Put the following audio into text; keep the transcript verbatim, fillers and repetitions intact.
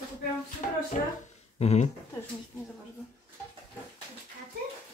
Kupiłam w Sogrosie. Mhm. Też nie, nie za bardzo.